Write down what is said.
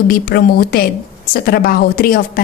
Be promoted sa trabaho. Three of